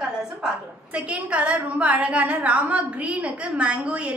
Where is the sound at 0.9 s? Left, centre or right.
Centre.